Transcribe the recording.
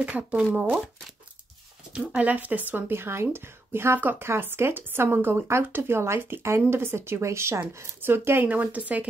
A couple more. I left this one behind. We have got casket, someone going out of your life, the end of a situation. So again, I want to say,